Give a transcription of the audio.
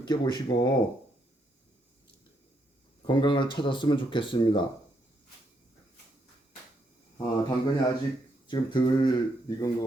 느껴보시고 건강을 찾았으면 좋겠습니다. 당근이 아직 지금 덜 익은 것.